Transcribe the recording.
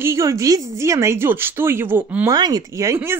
Ее везде найдет, что его манит, я не